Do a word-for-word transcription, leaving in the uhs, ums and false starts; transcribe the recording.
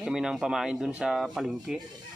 Kami ng pamain dun sa palengke.